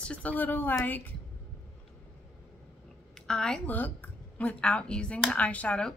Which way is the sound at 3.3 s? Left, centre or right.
Centre.